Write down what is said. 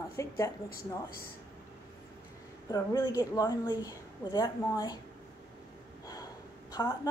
I think that looks nice. But I really get lonely without my partner.